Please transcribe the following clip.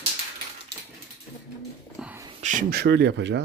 Şimdi şöyle yapacağız.